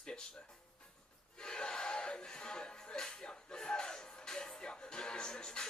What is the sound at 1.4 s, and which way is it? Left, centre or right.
Music, centre.